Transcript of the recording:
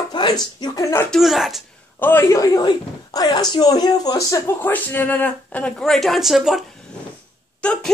Pants, you cannot do that. Oi, oi, oi. I asked you over here for a simple question and a great answer, but the